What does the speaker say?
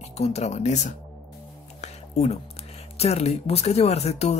y contra Vanessa. 1. Charlie busca llevarse toda